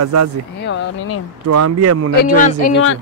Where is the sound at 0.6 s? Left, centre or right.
Left.